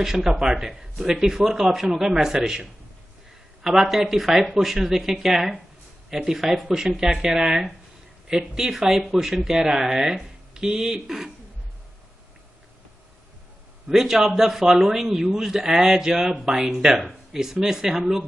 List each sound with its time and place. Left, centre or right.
0.0 s speech: centre
13.8 s speech: centre